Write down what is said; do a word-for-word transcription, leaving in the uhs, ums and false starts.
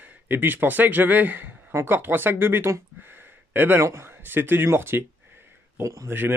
Et puis je pensais que j'avais encore trois sacs de béton. Eh ben non, c'était du mortier. Bon, bah, j'ai